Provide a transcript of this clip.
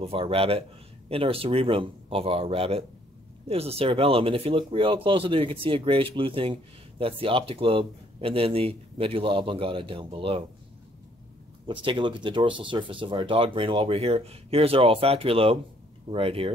Of our rabbit and our cerebrum of our rabbit. There's the cerebellum, and if you look real close there, you can see a grayish blue thing. That's the optic lobe, and then the medulla oblongata down below. Let's take a look at the dorsal surface of our dog brain while we're here. Here's our olfactory lobe right here.